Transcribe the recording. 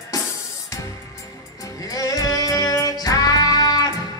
Hey, John.